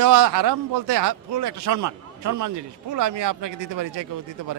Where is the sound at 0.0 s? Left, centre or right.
Right.